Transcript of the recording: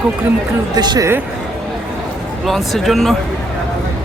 কুকরিমুকরির উদ্দেশ্যে লঞ্চের জন্য।